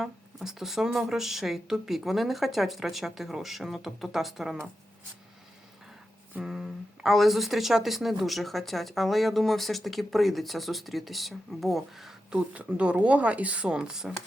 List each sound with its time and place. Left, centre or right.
0.0 s speech: centre
6.4 s speech: centre
12.3 s speech: centre